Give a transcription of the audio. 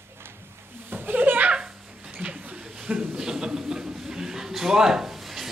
Чувай.